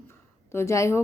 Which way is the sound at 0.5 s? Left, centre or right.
Left.